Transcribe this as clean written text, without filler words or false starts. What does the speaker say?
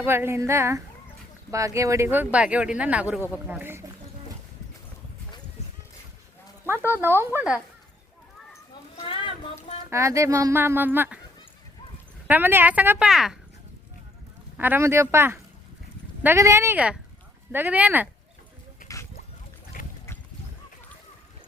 ಬಳ್ಳಿಂದ ಬಾಗೇವಾಡಿಗೆ ಹೋಗಿ ಬಾಗೇವಾಡಿಯಿಂದ ನಾಗೂರಿಗೆ ಹೋಗ್ಬೇಕು ನೋಡ್ರಿ. ಮತ್ತೆ ಹೋದ್ ನಾವು ಹೋಗ್ಕೊಂಡ ಅದೇ ಮಮ್ಮ ಮಮ್ಮ. ಆರಾಮದಿ ಆ ಸಂಗಪ್ಪ? ಆರಾಮದಿಯಪ್ಪ. ದಗದೇನೀಗ? ದಗದೇನ?